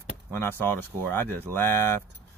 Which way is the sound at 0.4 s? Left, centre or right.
Left.